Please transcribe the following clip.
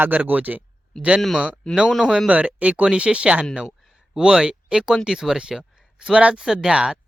नागरगोजे, जन्म 9 नोव्हेंबर 1996, वय 29 वर्ष. स्वराज सध्या.